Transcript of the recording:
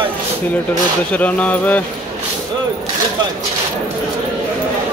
সিলেটের উদ্দেশ্যে রওনা হবে।